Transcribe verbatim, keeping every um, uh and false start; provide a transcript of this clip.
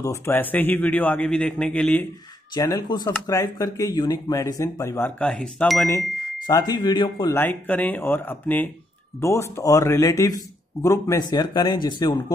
दोस्तों, ऐसे ही वीडियो आगे भी देखने के लिए चैनल को सब्सक्राइब करके यूनिक मेडिसिन परिवार का हिस्सा बने। साथ ही वीडियो को लाइक करें और अपने दोस्त और रिलेटिव्स ग्रुप में शेयर करें, जिससे उनको।